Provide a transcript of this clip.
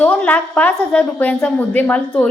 2,05,000 रुपयांचा मुद्देमाल चोरी.